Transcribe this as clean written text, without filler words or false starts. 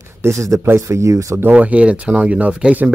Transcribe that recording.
This is the place for you. So go ahead and turn on your notification